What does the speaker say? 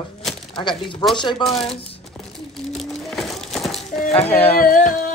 I got these brioche buns. I have